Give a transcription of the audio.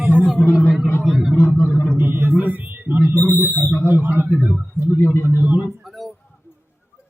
சமக்குடியினர் களத்தில் விறுவிறுப்பாக நடைபெறுகிறது. இதனைத் தொடர்ந்து அடுத்ததாக களத்தில் சல்லிகேரி அணியினர்கள்.